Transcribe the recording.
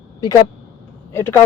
Pick up একটু।